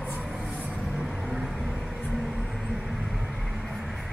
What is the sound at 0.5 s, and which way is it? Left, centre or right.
Vehicle, right.